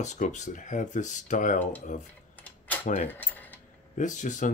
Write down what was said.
Telescopes that have this style of clamp. This just